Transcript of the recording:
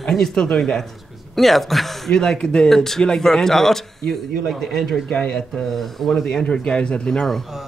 And you're still doing that? Yeah. You like the Android out. You like the Android guy at the one of the Android guys at Linaro.